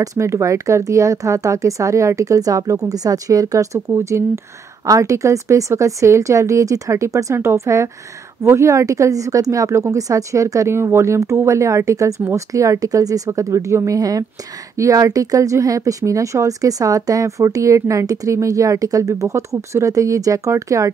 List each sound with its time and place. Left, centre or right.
0.0 s speech: right